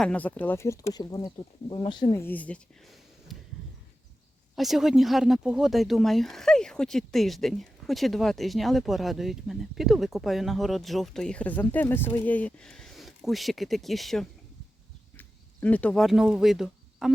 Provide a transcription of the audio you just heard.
Закрила фіртку, щоб вони тут, бо машини їздять. А сьогодні гарна погода і думаю, хай хоч і тиждень, хоч і 2 тижні, але порадують мене. Піду викопаю на город жовтої хризантеми своєї, кущики такі, що не товарного виду.